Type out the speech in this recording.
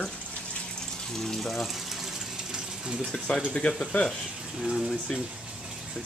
And I'm just excited to get the fish, and they seem